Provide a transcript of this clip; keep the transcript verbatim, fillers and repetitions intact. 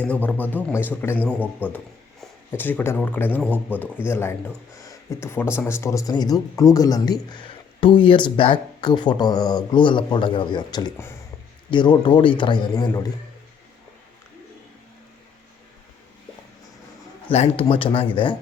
ಬರ್ಬೋದು, ಮೈಸೂರು ಕಡೆಯಿಂದನೂ ಹೋಗ್ಬೋದು, ಎಚ್ ಡಿ ಕೋಟೆ ರೋಡ್ ಕಡೆಯಿಂದನೂ ಹೋಗ್ಬೋದು. ಇದೇ land with photo ಸಮೇತ ತೋರಿಸ್ತೀನಿ. ಇದು ಗೂಗಲಲ್ಲಿ two years back photo Google upload ಆಗಿರೋದು ಇದು ಆ್ಯಕ್ಚುಲಿ. ಈ ರೋಡ್ ರೋಡ್ ಈ ಥರ ಇದೆ, ನೀವೇ ನೋಡಿ. ಲ್ಯಾಂಡ್ ತುಂಬ ಚೆನ್ನಾಗಿದೆ.